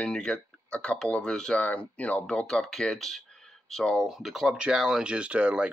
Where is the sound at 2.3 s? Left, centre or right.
Centre.